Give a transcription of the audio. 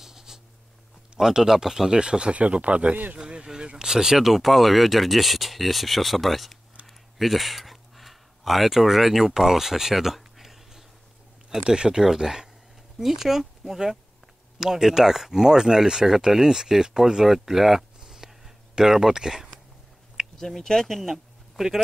Вон туда посмотри, что соседу падает. Вижу, вижу, вижу. Соседу упало ведер 10, если все собрать. Видишь? А это уже не упало соседу. Это еще твердое. Ничего, уже можно. Итак, можно ли сагаталинские использовать для переработки? Замечательно. Прекрасно.